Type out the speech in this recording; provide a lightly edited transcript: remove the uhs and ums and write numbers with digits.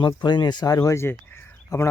મગફળીની સાર હોય છે. આપણા.